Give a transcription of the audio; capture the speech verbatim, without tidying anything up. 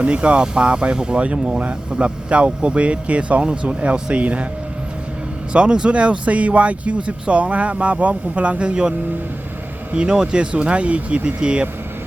อนนี้ก็ปาไป หกร้อย ชั่วโมงแล้วฮะสำหรับเจ้า Kobe เอส เค สองหนึ่งศูนย์ แอล ซี นะฮะ สองหนึ่งศูนย์ แอล ซี วาย คิว สิบสอง นะฮะ มาพร้อมขุมพลังเครื่องยนต์ Hino เจ ศูนย์ ห้า อี ขีด ที จี ครับ